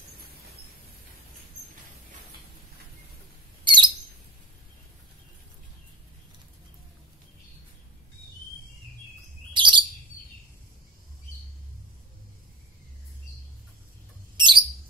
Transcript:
(no speech)